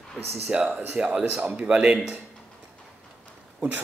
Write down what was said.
Es ist ja alles ambivalent. Und